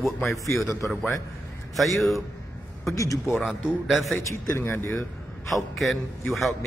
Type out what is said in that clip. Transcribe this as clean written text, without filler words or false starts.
Work my fear, tuan-tuan dan puan. Saya pergi jumpa orang tu dan saya cerita dengan dia, "How can you help me?"